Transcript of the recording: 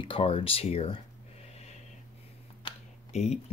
Cards here. 8,